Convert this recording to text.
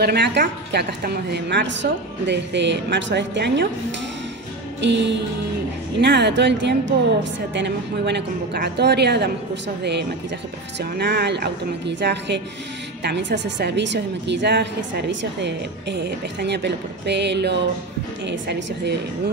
Duerme Acá, que acá estamos desde marzo de este año. Y nada, todo el tiempo, o sea, tenemos muy buena convocatoria, damos cursos de maquillaje profesional, automaquillaje, también se hace servicios de maquillaje, servicios de pestaña pelo por pelo, servicios de